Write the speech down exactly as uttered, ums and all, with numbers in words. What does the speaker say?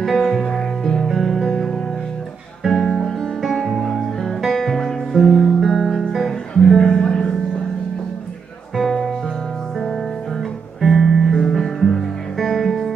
(no speech)